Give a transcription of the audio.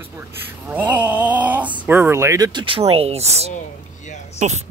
We're trolls. We're related to trolls. Oh, yes.